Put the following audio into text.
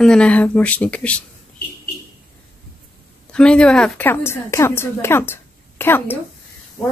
And then I have more sneakers. How many do I have? Count, count, count, count.